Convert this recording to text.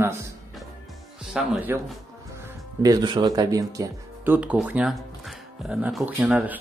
Нас санузел без душевой кабинки. Тут кухня. На кухне надо